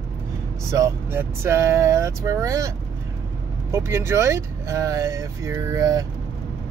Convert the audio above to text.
So that's where we're at. Hope you enjoyed. If you're